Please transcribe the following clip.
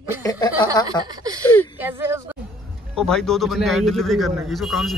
कैसे उसको? ओ भाई दो दो बंदे आए डिलीवरी करने, इसको काम से।